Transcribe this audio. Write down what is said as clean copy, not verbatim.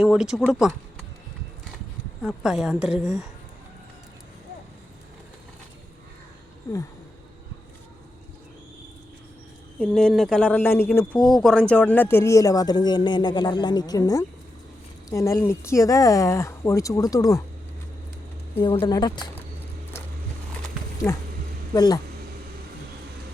ஒடிச்சு கொடுப்போம். அப்பா வந்துருக்கு. என்ன என்ன கலரெல்லாம் நிற்கணும். பூ குறைஞ்ச உடனே தெரியலை பார்த்துடுங்க என்ன என்ன கலரெல்லாம் நிற்குன்னு. என்னால் நிற்கியதை ஒடிச்சு கொடுத்துடுவோம். இதை கொண்டு நடட்டு. என்ன வெள்ளை.